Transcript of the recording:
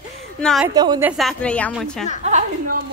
No, esto es un desastre ya, mucha. Ay, no.